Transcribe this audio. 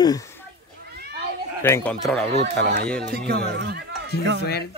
Se encontró la bruta, la Nayeli. Qué suerte.